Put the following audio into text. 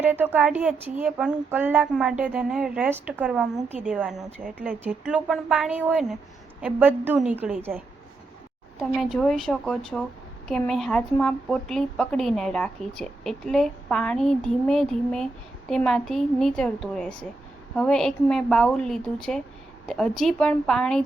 તો કાઢીએ જ છીએ, પણ કલાક માટે તેને રેસ્ટ કરવા મૂકી દેવાનું છે, એટલે જેટલું પણ પાણી હોય ને એ બધું નીકળી જાય. તમે જોઈ શકો છો કે મેં હાથમાં પોટલી પકડીને રાખી છે, એટલે પાણી ધીમે ધીમે તેમાંથી નીતરતું રહેશે. હવે એક મેં બાઉલ લીધું છે, હજી પણ પાણી.